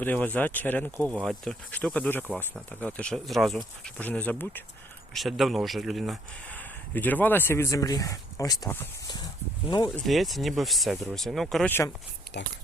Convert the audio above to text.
Буде його зачеренкувати. Штука дуже класна. Так, давайте ще зразу, щоб уже не забути. Ще давно вже людина відірвалася від землі. Ось так. Ну, здається, ніби все, друзі. Ну, коротше, так.